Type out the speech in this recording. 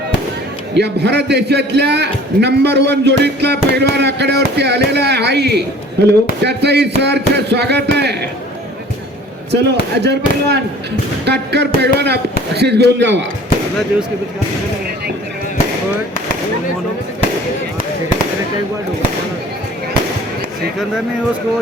या भारत देशातल्या नंबर 1 जोडीतला पैलवान आकड्यावरती आलेला आहे. हॅलो. त्याचंही सहर्ष स्वागत आहे. चलो अजर पहलवान. काटकर पैलवान, बक्षीस घेऊन जावा. सिकंदर ने उसको.